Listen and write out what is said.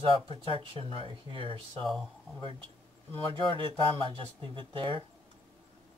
Protection right here, so majority of the time I just leave it there.